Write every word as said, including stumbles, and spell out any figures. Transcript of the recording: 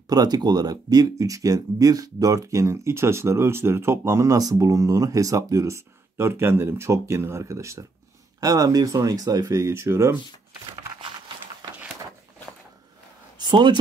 Pratik olarak bir üçgen, bir dörtgenin iç açıları ölçüleri toplamı nasıl bulunduğunu hesaplıyoruz. Dörtgen dedim, çokgenin arkadaşlar. Hemen bir sonraki sayfaya geçiyorum. Sonuç.